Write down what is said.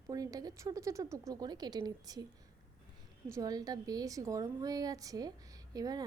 পনিরটাকে ছোটো ছোটো টুকরো করে কেটে নিচ্ছি। জলটা বেশ গরম হয়ে গেছে। এবার।